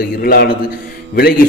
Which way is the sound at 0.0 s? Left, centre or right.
Left.